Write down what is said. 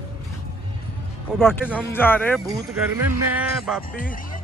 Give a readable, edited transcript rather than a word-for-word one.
और बाकी हम जा रहे हैं भूत घर में, मैं बापी।